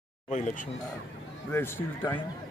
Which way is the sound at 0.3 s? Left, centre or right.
Left.